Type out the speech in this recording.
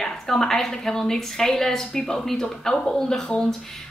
Ja, het kan me eigenlijk helemaal niks schelen. Ze piepen ook niet op elke ondergrond.